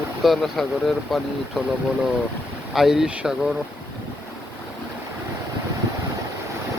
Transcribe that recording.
উত্তাল সাগরের পানি টলবল আইরিশ সাগর।